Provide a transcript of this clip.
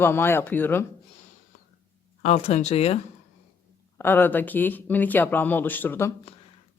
Yuvama yapıyorum. Altıncıyı. Aradaki minik yaprağımı oluşturdum.